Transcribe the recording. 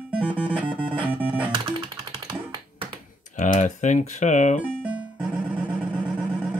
I think so.